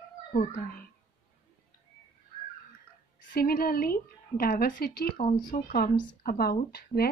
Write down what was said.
होता है। Similarly, diversity also comes about when